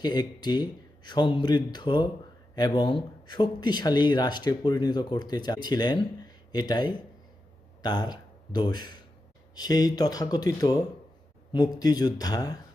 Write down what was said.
একটি সমৃদ্ধ এবং শক্তিশালী রাষ্ট্রে পরিণত করতে চাইছিলেন, এটাই তার দোষ। সেই তথাকথিত মুক্তিযোদ্ধা।